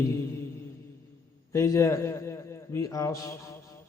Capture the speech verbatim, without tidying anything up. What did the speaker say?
এই যে বি আস।